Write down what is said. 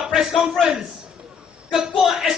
Press conference. Ketua.